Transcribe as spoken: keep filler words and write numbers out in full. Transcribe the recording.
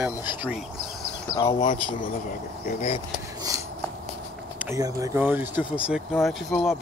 On the street. I'll watch the motherfucker, okay? You guys are like, oh, do you still feel sick? No, I actually feel a lot